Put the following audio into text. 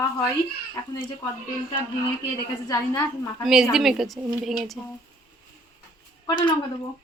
হয়। এখন এই যে কদবেলটা ভেঙে কে রেখেছে জানি না, এখন মাখাচ্ছি আমি। মেজদি মেখেছে, ভেঙেছে। কটা লঙ্কা দেবো?